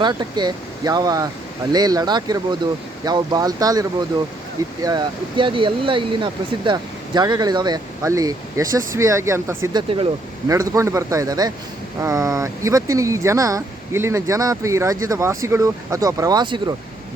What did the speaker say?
ಮಾರಾಟಕ್ಕೆ ಯಾವ ಲೇ ಲಡಾಖ್ ಇರ್ಬೋದು, ಯಾವ ಬಾಲ್ತಾಲ್ ಇರ್ಬೋದು, ಇತ್ಯಾದಿ ಎಲ್ಲ ಇಲ್ಲಿನ ಪ್ರಸಿದ್ಧ ಜಾಗಗಳಿದ್ದಾವೆ. ಅಲ್ಲಿ ಯಶಸ್ವಿಯಾಗಿ ಅಂಥ ಸಿದ್ಧತೆಗಳು ನಡೆದುಕೊಂಡು ಬರ್ತಾ ಇದ್ದಾವೆ. ಇವತ್ತಿನ ಈ ಜನ, ಇಲ್ಲಿನ ಜನ ಅಥವಾ ಈ ರಾಜ್ಯದ ವಾಸಿಗಳು ಅಥವಾ ಪ್ರವಾಸಿಗರು.